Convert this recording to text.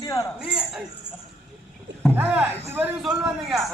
நீ ஏங்க, இது வரைக்கும் சொல்லுவாங்க.